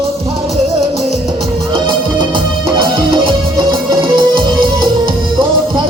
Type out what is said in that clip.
কোথায় গেলি? কোথায়?